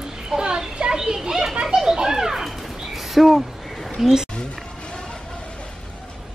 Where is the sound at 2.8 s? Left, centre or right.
Centre.